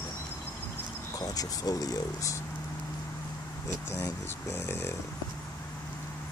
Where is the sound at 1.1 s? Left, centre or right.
Left.